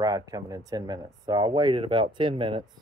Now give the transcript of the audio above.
Ride coming in 10 minutes. So I waited about 10 minutes.